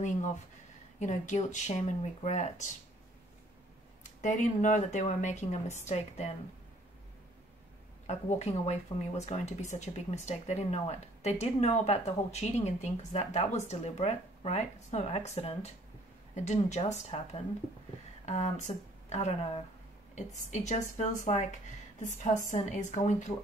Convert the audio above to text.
Of, you know, guilt, shame, and regret. They didn't know that they were making a mistake then. Like walking away from you was going to be such a big mistake. They didn't know it. They did know about the whole cheating and thing because that was deliberate, right? It's no accident. It didn't just happen. So I don't know. It just feels like this person is going through